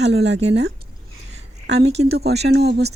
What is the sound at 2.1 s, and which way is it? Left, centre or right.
Speech, right.